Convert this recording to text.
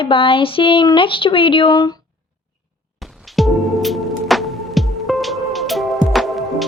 Bye, see you in next video.